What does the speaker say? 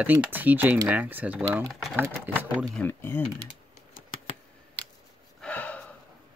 I think TJ Maxx as well. What is holding him in?